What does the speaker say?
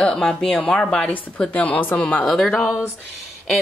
Up my BMR bodies to put them on some of my other dolls. And